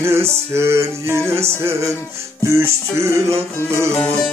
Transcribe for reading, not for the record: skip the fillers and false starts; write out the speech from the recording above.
Yine sen, yine sen düştün aklıma.